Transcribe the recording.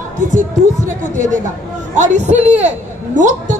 किसी दूसरे को दे देगा। और इसीलिए लोकतंत्र।